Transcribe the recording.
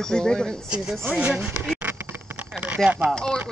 Cool. I didn't see this one. That bottle.